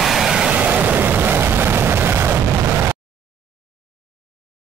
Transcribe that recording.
(no speech)